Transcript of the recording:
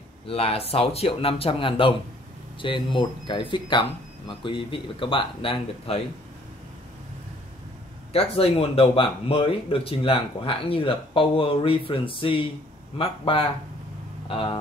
Là 6.500.000 đồng trên một cái phích cắm mà quý vị và các bạn đang được thấy. Các dây nguồn đầu bảng mới được trình làng của hãng như là Power Reference Mark 3.